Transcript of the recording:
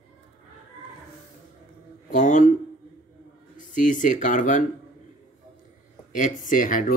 कौन, C से carbon, H से हाइड्रोजन।